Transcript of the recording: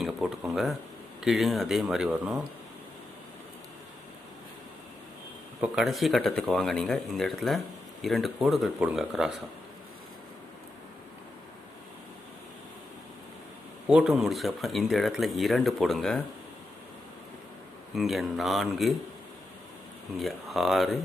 நீங்கள் போட்டுக்கோங்க. கீழே அதே மாதிரி வரணும். இப்போ கடைசி கட்டத்துக்கு வாங்க. நீங்கள் இந்த இடத்துல 2 கோடுகள் போடுங்க கிராஸாக. போட்டு முடிச்ச அப்புறம் இந்த இடத்துல 2 போடுங்க. இங்கே 4, இங்கே 6.